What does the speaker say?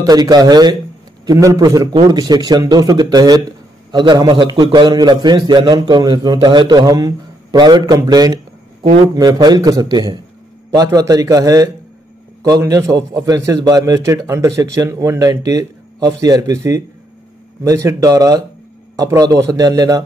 तरीका है criminal procedure code के सेक्शन 200 के तहत अगर हमारे साथ कोई कॉग्निजेबल ऑफेंस या नॉन कॉग्निजेबल होता है तो हम private complaint court में फाइल कर सकते हैं। पांचवा तरीका है cognizance of offences by magistrate under section 190 of CrPC, magistrate द्वारा अपराधों का संज्ञान लेना।